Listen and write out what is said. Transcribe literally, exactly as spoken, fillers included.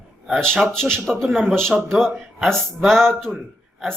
সাতশো সাতাত্তর নম্বর শব্দ আসবাতুন।